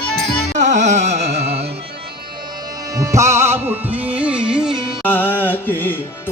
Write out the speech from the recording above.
उठा उठी.